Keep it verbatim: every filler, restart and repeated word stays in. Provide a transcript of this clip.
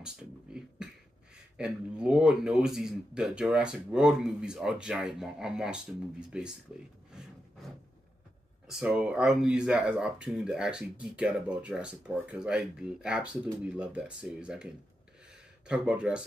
Monster movie. And Lord knows these the Jurassic World movies are giant mon- are monster movies, basically. So I'm gonna use that as an opportunity to actually geek out about Jurassic Park, 'cause I absolutely love that series. I can talk about Jurassic